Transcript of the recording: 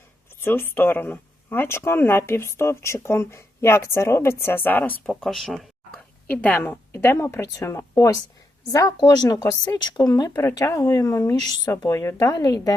В цю сторону. Гачком напівстовпчиком. Як це робиться, зараз покажу. Так, ідемо, працюємо. Ось, за кожну косичку ми протягуємо між собою. Далі йдемо.